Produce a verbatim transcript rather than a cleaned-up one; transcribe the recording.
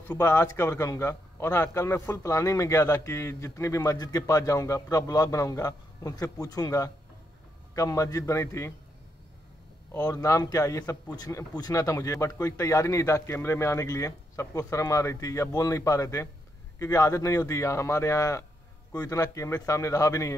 सुबह आज कवर करूँगा। और हाँ, कल मैं फुल प्लानिंग में गया था कि जितनी भी मस्जिद के पास जाऊँगा पूरा ब्लॉग बनाऊँगा, उनसे पूछूंगा कब मस्जिद बनी थी और नाम क्या है, ये सब पूछने पूछना था मुझे। बट कोई तैयारी नहीं था कैमरे में आने के लिए, सबको शर्म आ रही थी या बोल नहीं पा रहे थे क्योंकि आदत नहीं होती। यहाँ हमारे यहाँ कोई इतना कैमरे के सामने रहा भी नहीं है।